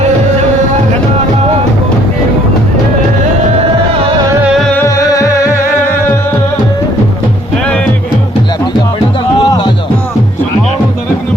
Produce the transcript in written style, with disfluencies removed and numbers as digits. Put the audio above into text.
એટલે બીજા પડી તા બોલતા જાઓ. દરેકને.